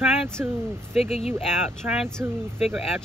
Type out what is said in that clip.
Trying to figure you out, trying to figure out